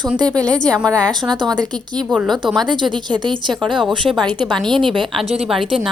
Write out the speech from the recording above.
শুনতে পেলে যে আমার আয়াসোনা তোমাদেরকে কি বললো। তোমাদের যদি খেতে ইচ্ছে করে অবশ্যই বাড়িতে বানিয়ে নেবে, আর যদি বাড়িতে না